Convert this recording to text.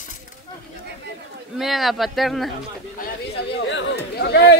Miren la paterna. Ok.